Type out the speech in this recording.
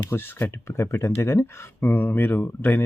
పోసి కప్పెట్టి, అంతేగాని మీరు డ్రైనేజ్.